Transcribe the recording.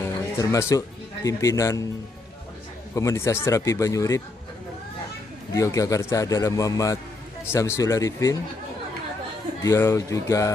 Termasuk pimpinan komunitas terapi Banyuurip di Yogyakarta adalah Muhammad Samsul Arifin. Dia juga